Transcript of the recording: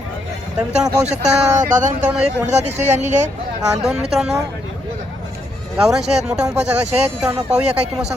तर मित्रांनो, पाहू शकता दादा मित्रांनो, एक वनजाती शेळी आणलेली आहे आणि दोन मित्रांनो गावरान शेळ्या आहेत, मोठ्या मोठ्या शेळ्या आहेत. मित्रांनो, पाहूया काय किंमत.